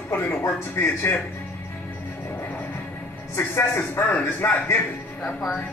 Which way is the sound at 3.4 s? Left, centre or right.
Left.